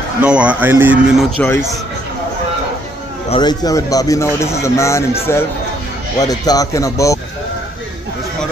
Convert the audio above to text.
No, I leave me no choice. All right, here with Bobby now. This is the man himself. What they talking about.